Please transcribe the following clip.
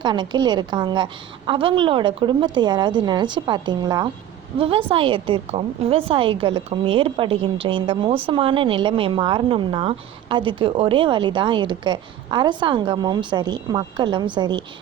கணக்கில் இருக்காங்க. அவங்களோட குடும்பத்தை யாராவது நினச்சி பார்த்தீங்களா? விவசாயத்திற்கும் விவசாயிகளுக்கும் ஏற்படுகின்ற இந்த மோசமான நிலைமை மாறணும்னா அதுக்கு ஒரே வழி தான் இருக்குது. அரசாங்கமும் சரி, மக்களும் சரி.